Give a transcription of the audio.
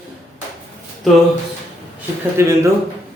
তো শিক্ষার্থীবৃন্দ,